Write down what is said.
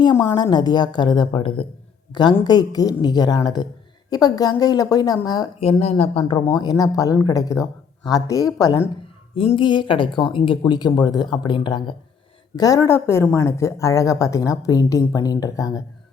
புண்ணியமான நதியாக கருதப்படுது. கங்கைக்கு நிகரானது. இப்போ கங்கையில் போய் நம்ம என்னென்ன பண்ணுறோமோ, என்ன பலன் கிடைக்குதோ அதே பலன் இங்கேயே கிடைக்கும் இங்கே குளிக்கும் பொழுது அப்படின்றாங்க. கருட பெருமானுக்கு அழகாக பார்த்திங்கன்னா பெயிண்டிங் பண்ணிட்டு இருக்காங்க.